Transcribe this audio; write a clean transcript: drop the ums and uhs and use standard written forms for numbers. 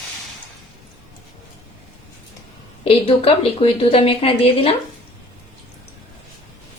এই 2 cup liquid দুধ আমি এখানে দিয়ে দিলাম।